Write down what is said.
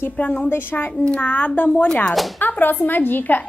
Para não deixar nada molhado. A próxima dica